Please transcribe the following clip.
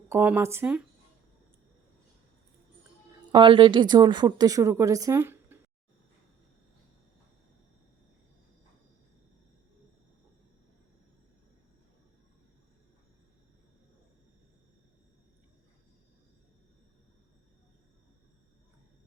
কম আছে। অলরেডি ঝোল ফুটতে শুরু করেছে।